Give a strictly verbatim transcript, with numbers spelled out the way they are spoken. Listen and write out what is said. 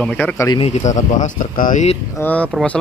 Maker, kali ini kita akan bahas terkait uh, permasalahan.